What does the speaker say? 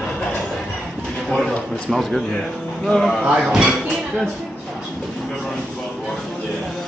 It smells good here. Hi, how are you? Good.